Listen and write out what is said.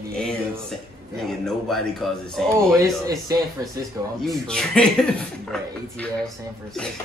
And nigga, nobody calls it San Diego. Oh, it's San Francisco. I'm you tripping. Bruh, ATL San Francisco.